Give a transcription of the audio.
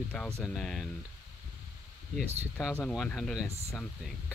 2,000 and yes, 2,100 and something.